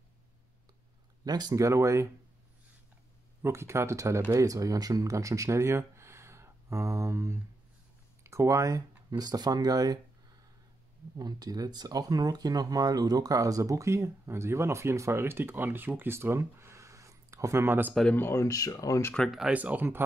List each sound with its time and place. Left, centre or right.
1.2 s speech: right
3.4 s speech: right
11.1 s speech: right
18.1 s speech: left
18.4 s speech: left
19.2 s speech: centre
19.5 s speech: centre